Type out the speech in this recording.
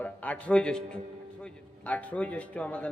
18ই জ্যৈষ্ঠ, 18ই জ্যৈষ্ঠ আমাদের।